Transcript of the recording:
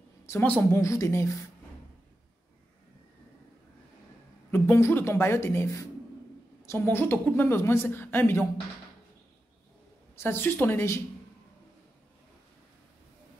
Seulement son bonjour t'énerve. Le bonjour de ton bailleur t'énerve. Son bonjour te coûte même au moins 1 million. Ça suce ton énergie.